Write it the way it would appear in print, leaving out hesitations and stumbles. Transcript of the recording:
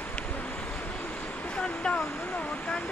ഇത് കണ്ടോ, ഒന്നും നോക്കാണ്ട്.